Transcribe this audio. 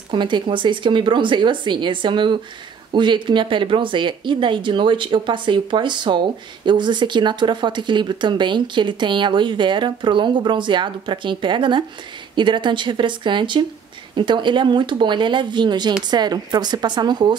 Comentei com vocês que eu me bronzeio assim, esse é o jeito que minha pele bronzeia. E daí de noite eu passei o pós-sol, eu uso esse aqui Natura Fotoequilíbrio também, que ele tem aloe vera, prolonga o bronzeado pra quem pega, né? Hidratante refrescante. Então ele é muito bom, ele é levinho, gente, sério, pra você passar no rosto.